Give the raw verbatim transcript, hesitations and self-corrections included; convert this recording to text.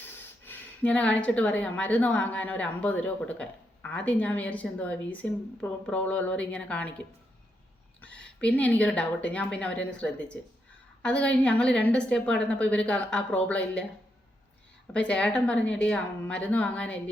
ഇങ്ങനെ കാണിച്ചിട്ട് പറയാം, മരുന്ന് വാങ്ങാൻ ഒരു അമ്പത് രൂപ കൊടുക്കാൻ. ആദ്യം ഞാൻ വിചാരിച്ചെന്തുവാ, വീസിങ് പ്രോബ്ലം ഉള്ളവർ ഇങ്ങനെ കാണിക്കും. പിന്നെ എനിക്കൊരു ഡൗട്ട്, ഞാൻ പിന്നെ അവരെ ശ്രദ്ധിച്ച്. അത് കഴിഞ്ഞ് ഞങ്ങൾ രണ്ട് സ്റ്റെപ്പ് കടന്നപ്പോൾ ഇവർക്ക് ആ പ്രോബ്ലം ഇല്ല. അപ്പോൾ ചേട്ടൻ പറഞ്ഞെടി, മരുന്ന് വാങ്ങാനല്ലേ.